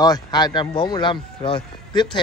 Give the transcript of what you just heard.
Rồi 245. Rồi tiếp theo.